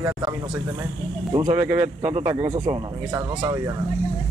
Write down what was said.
Estaba inocentemente. ¿Tú no sabías que había tanto ataque en esa zona? En esa no sabía nada.